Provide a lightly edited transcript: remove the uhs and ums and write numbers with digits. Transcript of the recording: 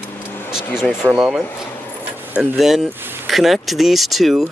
Excuse me for a moment. And then connect these two.